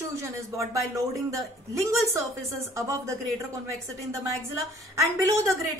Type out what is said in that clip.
Is brought by loading the lingual surfaces above the greater convexity in the maxilla and below the greater